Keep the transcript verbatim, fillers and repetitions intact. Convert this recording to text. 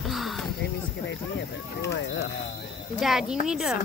Gravy's a good idea, but boy, ugh. Dad, you need to.